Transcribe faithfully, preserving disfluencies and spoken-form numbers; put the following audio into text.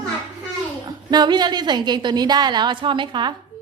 เนอะพี่นลินใส่กางเกงตัวนี้ได้แล้วอะชอบไหมคะ